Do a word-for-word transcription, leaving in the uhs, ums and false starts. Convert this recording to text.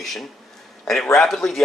And it rapidly